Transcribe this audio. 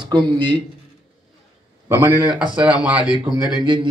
Comme nii ba ma ne leen asalaamaaleykum, ne leen yéen.